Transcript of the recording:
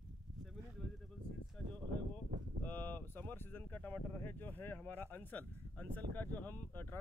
सेमिनिस vegetable seeds का जो है वो समर सीजन का टमाटर है, जो है हमारा अंसल का जो हम।